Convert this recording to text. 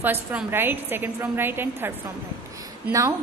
First from right, second from right and third from right. Now